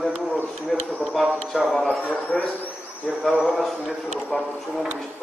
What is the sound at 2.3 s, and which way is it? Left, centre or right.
Speech, left.